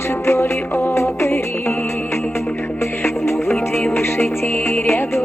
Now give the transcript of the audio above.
Долі оберіг, в молитві вишиті рядочки.